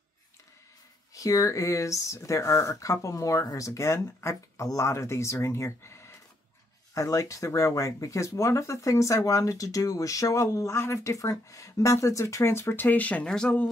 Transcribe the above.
There are a couple more. Here's again, a lot of these are in here. I liked the railway because one of the things I wanted to do was show a lot of different methods of transportation. There's a